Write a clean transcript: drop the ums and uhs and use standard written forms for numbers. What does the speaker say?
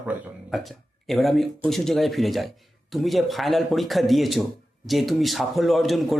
প্রয়োজন নেই। আচ্ছা, এবার আমি ঐশ্বর্যের কাছে ফিরে যাই। তুমি যে ফাইনাল পরীক্ষা দিয়েছো, যে তুমি সাফল্য অর্জন।